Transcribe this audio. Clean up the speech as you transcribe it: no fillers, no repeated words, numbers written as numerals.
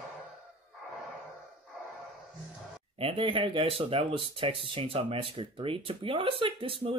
And there you have it, guys. So that was Texas Chainsaw Massacre 3. To be honest, like, this movie